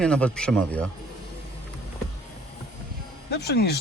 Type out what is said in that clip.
Nawet przemawia. Lepszy niż